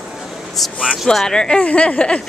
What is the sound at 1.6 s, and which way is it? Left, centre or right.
Speech, left.